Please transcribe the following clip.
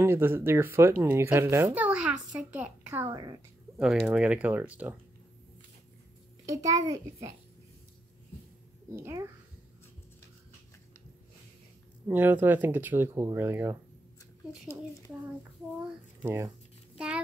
Your foot and then you cut it out? Still has to get colored. Oh yeah, we gotta color it still. It doesn't fit either. You know, though, I think it's really cool, really girl. You think it's really cool? Yeah. That.